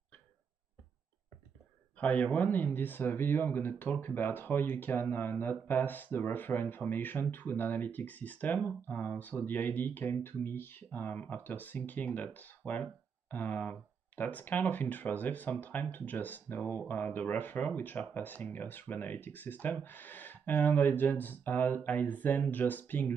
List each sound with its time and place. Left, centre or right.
2.0 s speech: left